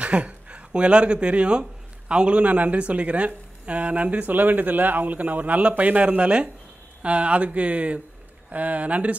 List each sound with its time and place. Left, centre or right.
0.0 s speech: right
2.4 s speech: right